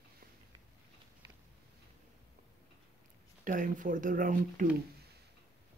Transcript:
Time for the round 2.